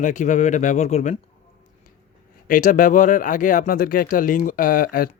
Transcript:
কীভাবে এটা ব্যবহার করবেন। এটা ব্যবহারের আগে আপনাদেরকে একটা লিঙ্ক।